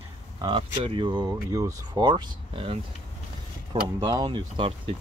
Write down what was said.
After you use force and from down you start